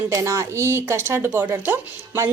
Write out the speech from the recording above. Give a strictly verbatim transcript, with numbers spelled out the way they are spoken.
అంటేనా ఈ కస్టర్డ్ పౌడర్తో.